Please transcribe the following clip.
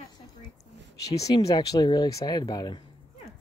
She seems actually really excited about him. Yeah.